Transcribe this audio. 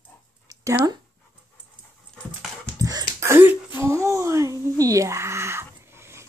Down. Good boy. Yeah.